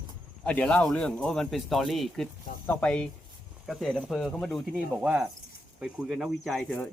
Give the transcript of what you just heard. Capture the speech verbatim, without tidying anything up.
อ่ะเดี๋ยวเล่าเรื่องโอ้มันเป็น story คือต้องไป เกษตรอำเภอเขามาดูที่นี่บอกว่า ไปคุยกับนักวิจัยเถอะ